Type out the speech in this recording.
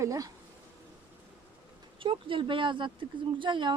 Çok güzel beyazlattı kızım. Güzel ya.